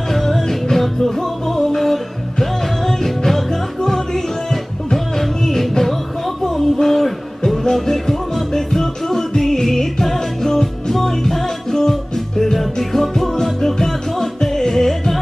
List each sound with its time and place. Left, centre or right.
0.1 s music: centre